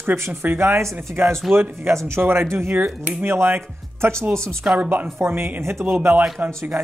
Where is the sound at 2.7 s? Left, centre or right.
Right.